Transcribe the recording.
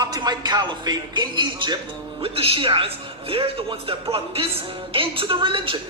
Fatimite Caliphate in Egypt with the Shias, they're the ones that brought this into the religion.